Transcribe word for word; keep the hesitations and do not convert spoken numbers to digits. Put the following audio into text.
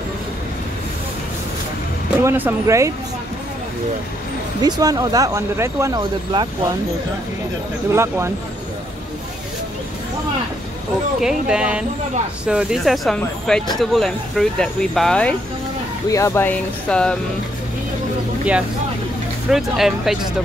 You want some grapes? Yeah. This one or that one? The red one or the black one? The black one. Okay then. So these are some vegetable and fruit that we buy. We are buying some, yeah, fruits and vegetables.